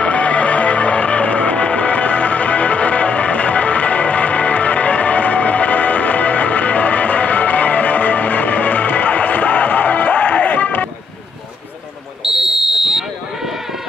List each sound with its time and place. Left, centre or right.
0.0 s music: left
12.2 s buzzer: centre